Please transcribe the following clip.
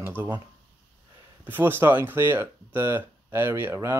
Another one. Before starting, clear the area around.